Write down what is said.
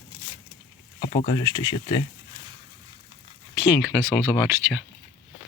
A pokaż jeszcze się ty. Piękne są, zobaczcie.